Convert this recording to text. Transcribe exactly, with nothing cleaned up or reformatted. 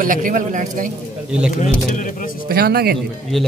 Lacrimal glands का ये lacrimal gland पहचानना कैसे? ये।